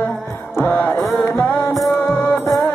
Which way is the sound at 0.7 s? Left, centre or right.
Left.